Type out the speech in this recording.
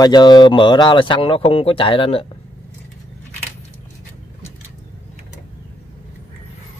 Bây giờ mở ra là xăng nó không có chảy ra nữa.